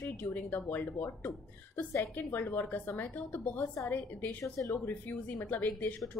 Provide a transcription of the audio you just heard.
During the World War II. तो second world war का समय था, तो बहुत सारे देशों से लोग रिफ्यूजी, मतलब एक देश को छोड़।